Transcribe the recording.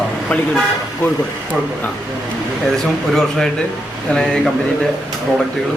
പള്ളിക്കൽ, കോഴിക്കോട്. കോഴിക്കോട്. ഏകദേശം ഒരു വർഷമായിട്ട് ഞാൻ ഈ കമ്പനീന്റെ പ്രോഡക്റ്റുകൾ.